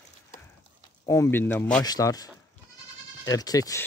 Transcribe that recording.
10.000'den başlar. Erkek.